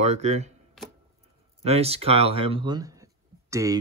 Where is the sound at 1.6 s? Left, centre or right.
Centre.